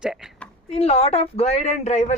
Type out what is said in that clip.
In lot of guide and driver.